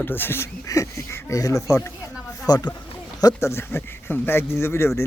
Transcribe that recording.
Photo session. এই হলো photo photo হত্যা একদিন তো ভিডিও।